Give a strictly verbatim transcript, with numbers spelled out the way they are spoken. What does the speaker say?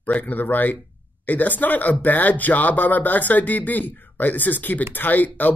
Breaking to the right. Hey, that's not a bad job by my backside D B, right? This is keep it tight, elbow.